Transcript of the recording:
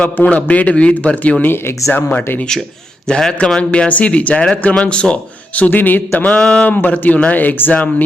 પૂર્ણ અપડેટ વિવિધ ભરતીઓની એક્ઝામ માટેની છે. જાહેરાત ક્રમાંક 82થી જાહેરાત ક્રમાંક 100 સુધીની તમામ ભરતીઓના એક્ઝામની.